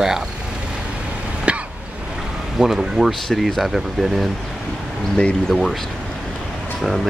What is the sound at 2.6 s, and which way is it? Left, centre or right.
Speech, centre.